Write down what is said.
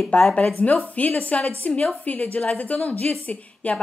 Bárbara diz: meu filho, a senhora disse meu filho. Edilázia diz: eu não disse. E a